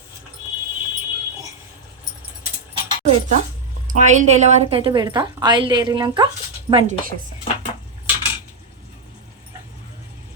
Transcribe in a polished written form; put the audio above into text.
పెడతా. ఆయిల్ తేలే వరకు అయితే పెడతా. ఆయిల్ తేలినాక బంద్ చేసేస్తా.